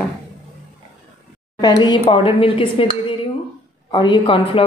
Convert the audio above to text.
पहले ये powder milk इसमें दे दे रही हूँ और ये कॉर्नफ्लावर।